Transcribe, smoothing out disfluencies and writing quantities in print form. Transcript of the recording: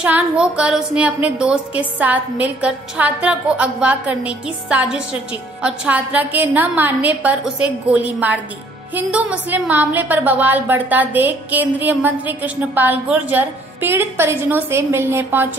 परेशान होकर उसने अपने दोस्त के साथ मिलकर छात्रा को अगवा करने की साजिश रची और छात्रा के न मानने पर उसे गोली मार दी। हिंदू मुस्लिम मामले पर बवाल बढ़ता देख केंद्रीय मंत्री कृष्णपाल गुर्जर पीड़ित परिजनों से मिलने पहुंचे।